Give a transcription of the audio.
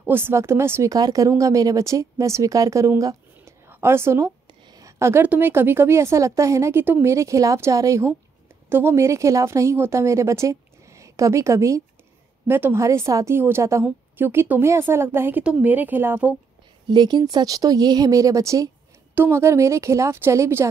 उस वक्त मैं स्वीकार करूँगा मेरे बच्चे, मैं स्वीकार करूँगा। और सुनो, अगर तुम्हें कभी कभी ऐसा लगता है ना कि तुम मेरे खिलाफ जा रहे हो, तो वो मेरे खिलाफ नहीं होता मेरे बच्चे। कभी कभी मैं तुम्हारे साथ ही हो जाता हूँ, क्योंकि तुम्हें ऐसा लगता है कि तुम मेरे खिलाफ हो। लेकिन सच तो ये है मेरे बच्चे, तुम अगर मेरे खिलाफ चले भी जाते।